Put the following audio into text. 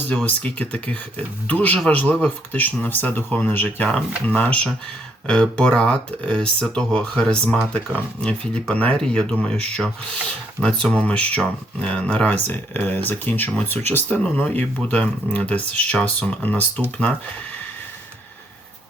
Скільки таких дуже важливих фактично на все духовне життя наше порад святого харизматика Філіпа Нері. Я думаю, що на цьому ми що наразі закінчимо цю частину, ну і буде десь з часом наступна.